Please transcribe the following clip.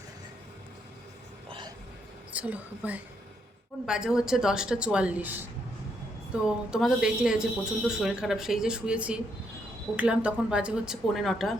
চলো বাই। এখন বাজে হচ্ছে 10:44। তো তোমরা তো দেখলে যে প্রচণ্ড শরীর খারাপ, সেই যে শুয়েছি উঠলাম তখন বাজে হচ্ছে 8:45।